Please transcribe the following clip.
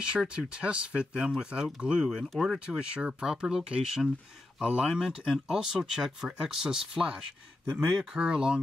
Be sure to test fit them without glue in order to assure proper location, alignment, and also check for excess flash that may occur along.